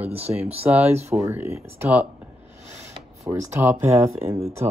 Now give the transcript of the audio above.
The same size for his top half and the top.